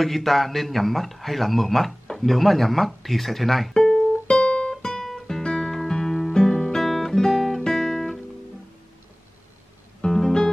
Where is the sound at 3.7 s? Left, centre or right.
Centre.